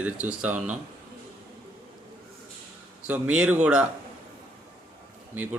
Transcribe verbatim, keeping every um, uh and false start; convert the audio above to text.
ఎదురు చూస్తూ ఉన్నాం. సో మీరు కూడా మీ ఇప్పుడు.